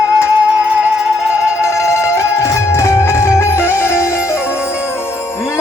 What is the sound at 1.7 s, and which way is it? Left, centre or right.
Music, left.